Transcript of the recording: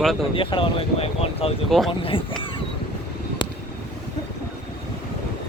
દેખાડવાનું હોય કે હું કોણ ખાઉં છું. કોણ? કોણ.